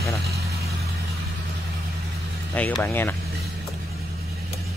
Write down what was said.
Đây các bạn nghe nè.